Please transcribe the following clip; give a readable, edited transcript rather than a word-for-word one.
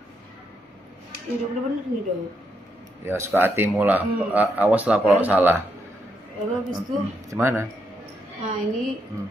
Ini udah bener nih, Dok. Ya suka hatimu lah. Awas lah kalau salah. Lalu habis itu Gimana? Nah ini.